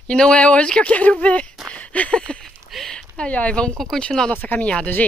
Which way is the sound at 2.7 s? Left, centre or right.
Centre.